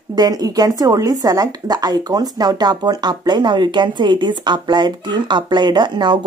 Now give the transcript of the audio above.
Then you can see only select the icons. Now tap on apply. Now you can say it is applied, theme applied. Now